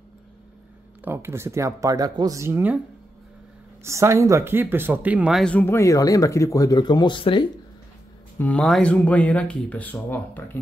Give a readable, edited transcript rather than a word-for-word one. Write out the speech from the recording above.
Então aqui você tem a parte da cozinha. Saindo aqui, pessoal, tem mais um banheiro. Ó, lembra aquele corredor que eu mostrei? Mais um banheiro aqui, pessoal, ó, para quem